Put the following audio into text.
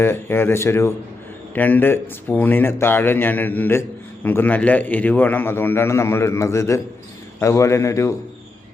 ഏകദേശം ഒരു 2 സ്പൂണിന് താഴെ ഞാൻ ഇടുന്നുണ്ട്. നമുക്ക് നല്ല എരിവ് വേണം, അതുകൊണ്ടാണ് നമ്മൾ ഇടുന്നത് ഇത്. അതുപോലെ തന്നെ ഒരു